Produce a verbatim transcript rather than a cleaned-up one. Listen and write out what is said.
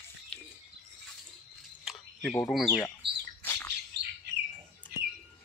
नैबाव दं नै गया।